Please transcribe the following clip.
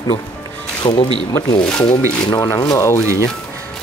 Luôn, không có bị mất ngủ, không có bị lo lắng lo âu gì nhé.